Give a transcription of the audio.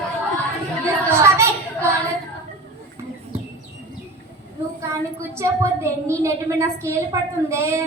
Stop it. నువ్వు కానీ కూర్చోపోతే నీ నెట్టి మీద స్కేల్ పడుతుంది.